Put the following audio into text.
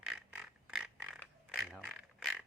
นี่ครับ